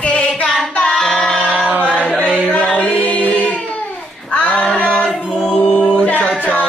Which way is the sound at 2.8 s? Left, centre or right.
Left.